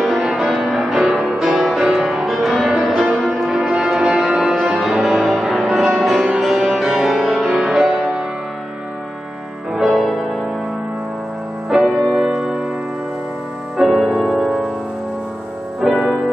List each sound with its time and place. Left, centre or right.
0.3 s music: centre
4.6 s music: centre
9.8 s music: centre
11.7 s music: centre
13.8 s music: centre
15.8 s music: centre